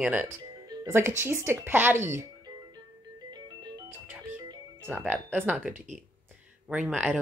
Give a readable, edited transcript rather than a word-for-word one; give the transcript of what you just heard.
In it. It's like a cheese stick patty. So chubby. It's not bad. That's not good to eat. Wearing my.